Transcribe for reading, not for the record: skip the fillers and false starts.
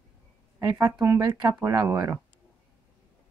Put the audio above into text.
Hai fatto un bel capolavoro.